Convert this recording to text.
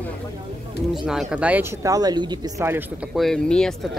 Не знаю, когда я читала, люди писали, что такое место,